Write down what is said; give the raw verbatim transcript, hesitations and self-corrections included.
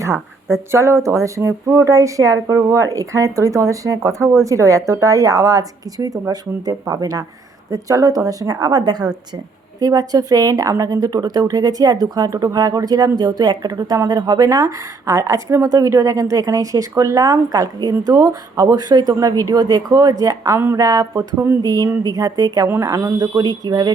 তো চলো তোমাদের সঙ্গে পুরোটাই শেয়ার করবো। আর এখানে তরি তোমাদের সঙ্গে কথা বলছিল, এতটাই আওয়াজ কিছুই তোমরা শুনতে পাবে না। তো চলো তোমাদের সঙ্গে আবার দেখা হচ্ছে। দেখতেই পাচ্ছ ফ্রেন্ড, আমরা কিন্তু টোটোতে উঠে গেছি, আর দুখানা টোটো ভাড়া করেছিলাম, যেহেতু একটা টোটোতে আমাদের হবে না। আর আজকের মতো ভিডিওটা কিন্তু এখানেই শেষ করলাম। কালকে কিন্তু অবশ্যই তোমরা ভিডিও দেখো যে আমরা প্রথম দিন দীঘাতে কেমন আনন্দ করি, কীভাবে।